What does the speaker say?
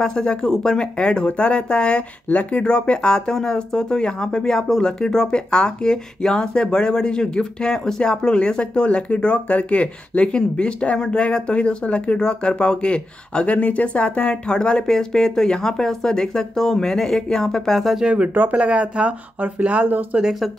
पैसा जाके ऊपर में ऐड होता रहता है। लकी ड्रॉ पे आते हो ना दोस्तों, तो यहाँ पे भी आप लोग लकी ड्रॉ पे आके यहाँ से बड़े बड़े जो गिफ्ट हैं उसे आप लोग ले सकते हो लकी ड्रॉ करके, लेकिन 20 डायमंड रहेगा तो ही दोस्तों लकी ड्रॉ कर पाओगे। अगर नीचे से आते हैं थर्ड वाले पेज पे, तो यहाँ पे दोस्तों देख सकते हो मैंने एक यहाँ पे पैसा जो है विड्रॉ पे लगाया था और फिलहाल दोस्तों देख सकते